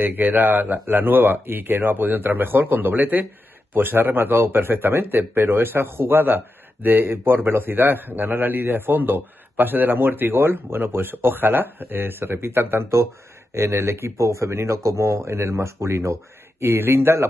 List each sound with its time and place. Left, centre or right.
0.0 s a man's voice: right
13.6 s speech: right
14.1 s speech: right